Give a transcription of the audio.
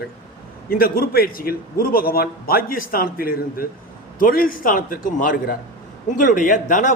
இந்த குரு பயிற்சியில் குரு பகவான் பாக்கியஸ்தானத்திலிருந்து தொழில் ஸ்தானத்திற்கு மாறுகிறார். உங்களுடைய தன